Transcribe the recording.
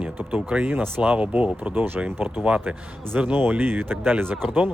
Тобто Україна, слава Богу, продовжує імпортувати зерно, олію і так далі за кордону.